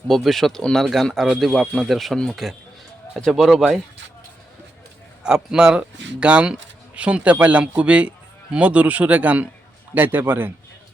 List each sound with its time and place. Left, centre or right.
0.1 s speech: centre
5.2 s a man's voice: centre; by 10.5 s right